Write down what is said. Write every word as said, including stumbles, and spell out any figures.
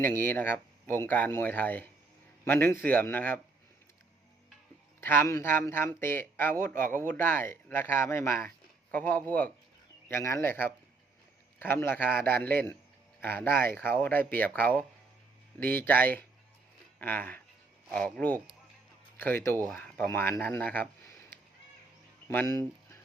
อย่างนี้นะครับ วงการมวยไทย มันถึงเสื่อมนะครับ ทำทำทำเตะอาวุธออกอาวุธได้ ราคาไม่มา ก็เพราะพวกอย่างนั้นเลยครับ ค้ำราคาดันเล่น อ่าได้เขาได้เปรียบเขา ดีใจ อ่า ออกลูก เคยตัวประมาณนั้นนะครับ มัน